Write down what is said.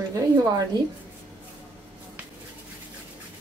Böyle yuvarlayıp.